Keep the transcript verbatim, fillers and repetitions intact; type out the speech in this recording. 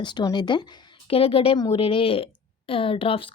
Stone ಇದೆ. ಕೆಳಗಡೆ ಮೂರೆಳೆ drops.